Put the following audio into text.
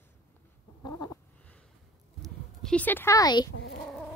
She said hi.